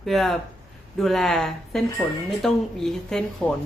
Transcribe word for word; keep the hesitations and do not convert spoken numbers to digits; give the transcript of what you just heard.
เพื่อ ดูแลเส้นขนไม่ต้องหวีเส้นขน